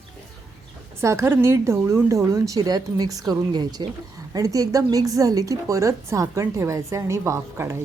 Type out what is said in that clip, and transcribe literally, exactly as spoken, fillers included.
साखर नीट ढवळून ढवळून शिऱ्यात मिक्स करून घ्यायचे आणि ती एकदा मिक्स झाली की परत झाकण ठेवायचं आणि वाफ काढायची.